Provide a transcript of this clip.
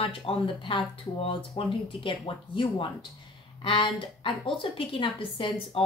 Much on the path towards wanting to get what you want. And I'm also picking up a sense